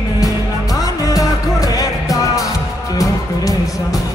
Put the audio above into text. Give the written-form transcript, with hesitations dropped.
De la manera correcta, quiero pereza.